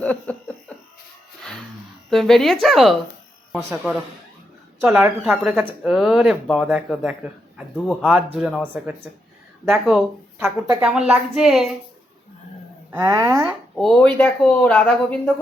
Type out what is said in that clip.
তুমি বেরিয়েছো? নমস্কার করো, চল আর একটু ঠাকুরের কাছে। ওরে বাবা, দেখো দেখো, আর দু হাত জুড়ে নমস্কার করছে। দেখো ঠাকুরটা কেমন লাগছে। হ্যাঁ, ওই দেখো রাধা গোবিন্দ।